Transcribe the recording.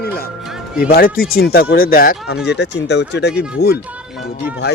নিলাম। এবারে তুই চিন্তা করে দেখ, আমি যেটা চিন্তা করছি ওটা কি ভুল? যদি ভাই।